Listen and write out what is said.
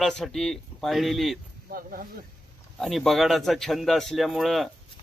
साठी पाळलेली आणि बगाडाचा छंद असल्यामुळं.